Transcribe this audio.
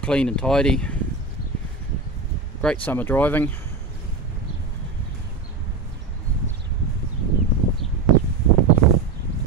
Clean and tidy. Great summer driving.